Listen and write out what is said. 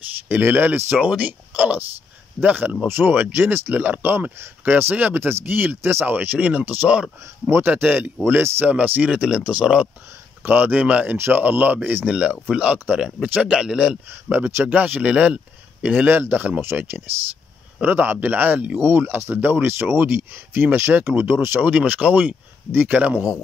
الهلال السعودي خلاص دخل موسوعة جينيس للأرقام القياسية بتسجيل 29 انتصار متتالي، ولسه مسيرة الانتصارات قادمة إن شاء الله بإذن الله. وفي الأكتر يعني بتشجع الهلال ما بتشجعش الهلال، الهلال دخل موسوعة جينيس. رضا عبد العال يقول أصل الدوري السعودي فيه مشاكل والدوري السعودي مش قوي، دي كلامه هو.